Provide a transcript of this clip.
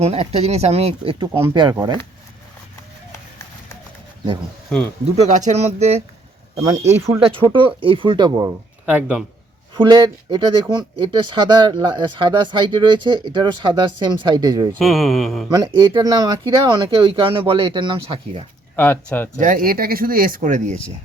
একটা জিনিস আমি একটু কম্পেয়ার করাই, দেখুন দুটো গাছের মধ্যে মানে এই ফুলটা ছোট, এই ফুলটা বড়। একদম। ফুলের এটা দেখুন, এটা সাদা সাদা সাইডে রয়েছে, এটারও সাদা সেম সাইডে রয়েছে। মানে এটার নাম আকিরা, অনেকে ওই কারণে বলে এটার নাম সাকিরা। আচ্ছা আচ্ছা। যা এটাকে শুধু এস করে দিয়েছে।